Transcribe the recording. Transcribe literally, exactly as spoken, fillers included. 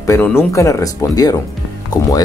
pero nunca le respondieron. Como